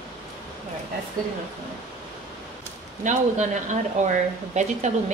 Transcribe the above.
All right, that's good enough now. Now we're gonna add our vegetable.